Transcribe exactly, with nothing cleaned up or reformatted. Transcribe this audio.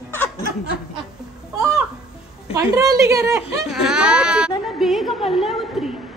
ಓ ಪಂಡ್ರಲ್ಲಿಗೆರೆ ನನ್ನ ಬೇಗ ಮಲ್ಲೆ ಉತ್ರಿ.